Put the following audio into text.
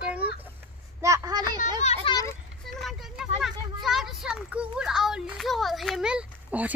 Ja, hold lige. Så når man gynger så er det sådan gul og lyserød himmel. Åh, det